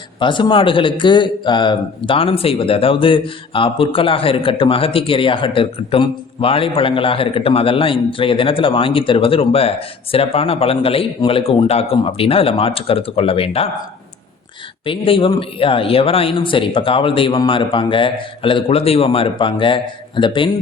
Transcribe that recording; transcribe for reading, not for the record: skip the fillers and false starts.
பசுமாடுகளுக்கு தானம் செய்வது, அதாவது புற்களாக இருக்கட்டும், அகத்திக்கீரையாக இருக்கட்டும், வாழைப்பழங்களாக இருக்கட்டும், அதெல்லாம் இன்றைய தினத்தில் வாங்கி தருவது ரொம்ப சிறப்பான பலன்களை உங்களுக்கு உண்டாக்கும் அப்படின்னா அதில் மாற்று கருத்து கொள்ள வேண்டாம். பெண் தெய்வம் எவராயினும் சரி, இப்போ காவல் தெய்வமாக இருப்பாங்க அல்லது குல தெய்வமாக இருப்பாங்க, அந்த பெண்